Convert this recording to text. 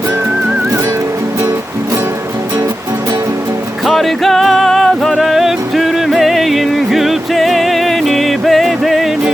Kargalara öptürmeyin gül teni bedeni.